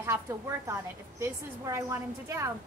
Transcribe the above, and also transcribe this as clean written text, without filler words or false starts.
I have to work on it. If this is where I want him to down,